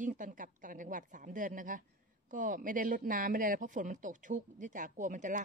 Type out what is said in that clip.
ยิ่งตอนกลับต่างจังหวัด3 เดือนนะคะ ก็ไม่ได้รดน้ำไม่ได้อะไรเพราะฝนมันตกชุกยายจ๋ากลัวมันจะราก